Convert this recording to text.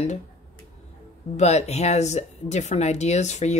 But has different ideas for you.